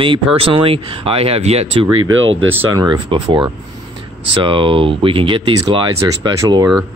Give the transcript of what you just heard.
Me personally, I have yet to rebuild this sunroof before. So we can get these glides, they're special order.